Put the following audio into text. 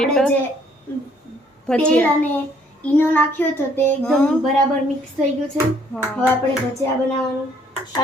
આપણે જે તેલ અને ઈનો નાખ્યો હતો તે એકદમ બરાબર મિક્સ થઈ ગયું છે. હવે આપણે ભજીયા બનાવવાનું.